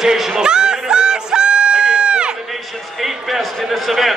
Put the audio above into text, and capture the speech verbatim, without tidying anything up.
Again, four of the nation's eight best in this event.